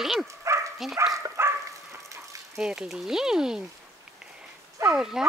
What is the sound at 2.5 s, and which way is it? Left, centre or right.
Speech, centre.